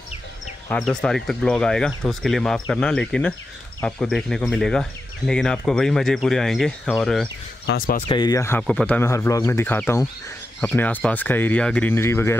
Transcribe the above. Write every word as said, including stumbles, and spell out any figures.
आठ दस तारीख तक ब्लॉग आएगा, तो उसके लिए माफ़ करना, लेकिन आपको देखने को मिलेगा। लेकिन आपको वही मज़े पूरे आएंगे। और आसपास का एरिया आपको पता है, मैं हर ब्लॉग में दिखाता हूँ अपने आसपास का एरिया, ग्रीनरी वगैरह।